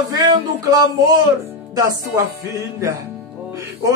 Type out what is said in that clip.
Vendo o clamor da sua filha.